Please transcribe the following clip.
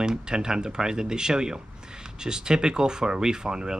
10 times the price that they show you. Just typical for a refund, really.